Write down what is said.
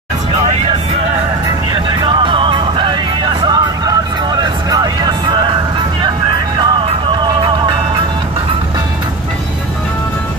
Jeszcze nie wygano, hej, Smolecka jeszcze nie wygano.